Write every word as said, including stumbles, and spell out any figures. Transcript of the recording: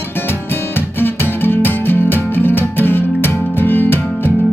(no speech)